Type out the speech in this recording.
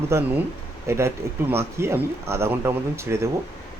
আর নুন এটা একটু মাখিয়ে আমি আধা ঘন্টার মতন ছেড়ে দেবো।